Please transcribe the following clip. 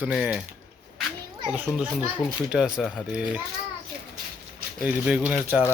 কত সুন্দর সুন্দর ফুল ফুইটা আছে। আরে এই যে বেগুনের চারা।